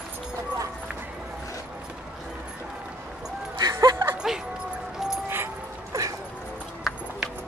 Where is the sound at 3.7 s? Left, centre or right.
Right.